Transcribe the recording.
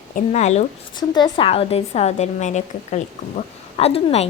എന്നാലും സ്വന്തം സഹോദരി സഹോദരന്മാരൊക്കെ കളിക്കുമ്പോൾ അതും.